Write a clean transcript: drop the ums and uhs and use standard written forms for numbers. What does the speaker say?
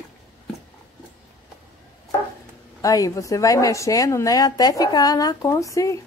Aí, você vai mexendo, né, até ficar na